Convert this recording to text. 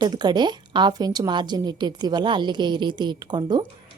ಕಡೆ half inch margin ಇಟ್ಟಿರ್ತೀವಲ್ಲ, ಅಲ್ಲಿಗೆ ಈ ರೀತಿ ಇಟ್ಕೊಂಡು.